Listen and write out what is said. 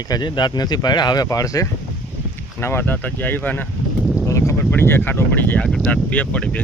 છે, દાંત નથી પાડ્યા, હવે પાડશે. નવા દાંત હજી આવ્યા ને તો ખબર પડી જાય, ખાડો પડી જાય આગળ, દાંત બે પડે.